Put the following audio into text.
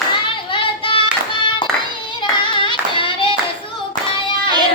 વળતા પાણી ક્યારે સુકાયા.